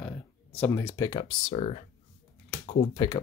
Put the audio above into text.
Some of these pickups are cool pickup.